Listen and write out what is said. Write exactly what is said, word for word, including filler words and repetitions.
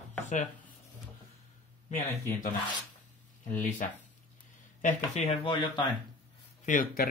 Se mielenkiintoinen lisä. Ehkä siihen voi jotain filtteriä.